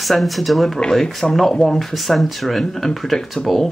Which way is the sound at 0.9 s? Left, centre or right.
Centre.